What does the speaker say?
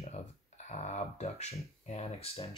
Of abduction and extension.